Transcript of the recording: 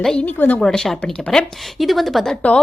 தான் இன்னைக்கு வந்து உங்களோட ஷேர் பண்ணிக்க போறேன். இது வந்து பார்த்தா டாப்.